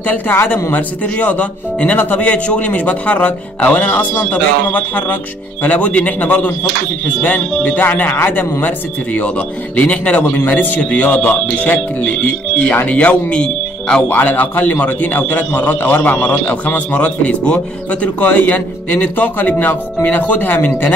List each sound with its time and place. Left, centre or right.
0.0 s speech: left; by 14.0 s centre
14.0 s speech: left